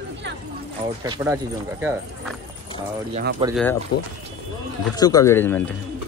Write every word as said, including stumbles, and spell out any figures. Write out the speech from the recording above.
और चटपटा चीज़ों का क्या। और यहाँ पर जो है आपको गुपचुप का भी अरेंजमेंट है।